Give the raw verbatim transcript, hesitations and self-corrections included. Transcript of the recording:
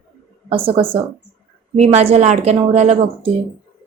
असं कसं? मी माझ्या लाडक्या नवऱ्याला बघतेय.